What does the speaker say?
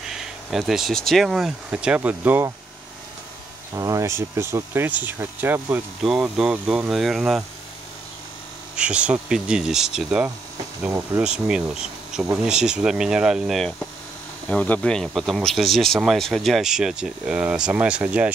этой системы хотя бы до, если 530, хотя бы до, наверное, 650, да? Думаю, плюс-минус, чтобы внести сюда минеральные удобрения, потому что здесь сама исходящая.